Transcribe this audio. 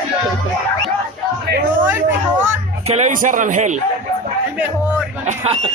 No, el mejor. ¿Qué le dice a Rangel? El mejor.